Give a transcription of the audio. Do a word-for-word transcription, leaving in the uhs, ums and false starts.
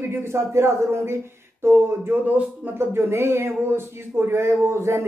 Video के साथ फिर हाजिर होंगे। तो जो दोस्त मतलब जो नए हैं वो इस चीज़ को जो है वो ज़हन।